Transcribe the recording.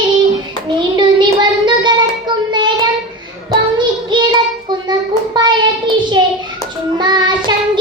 നീണ്ടു നിവർന്നു കിടക്കും നേരം പൊങ്ങിക്കിടക്കുന്ന കുപ്പായ കീശെ ചുമ്മാ.